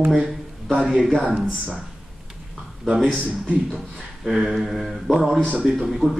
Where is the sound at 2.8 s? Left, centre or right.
Centre.